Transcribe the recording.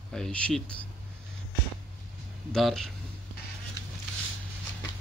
A ieșit, dar.